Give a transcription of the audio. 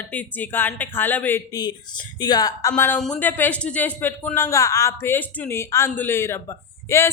పట్టించి అంటే కలబెట్టి ఇక మనం ముందే పేస్ట్ చేసి పెట్టుకున్నాంగా ఆ పేస్టుని అందులో వేయరబ్బా.